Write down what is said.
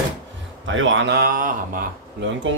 抵玩啦，係嘛？兩公。